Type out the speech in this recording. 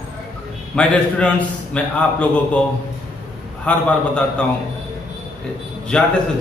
My dear students, मैं आप लोगों को हर बार बताता हूँ, ज़्यादा से।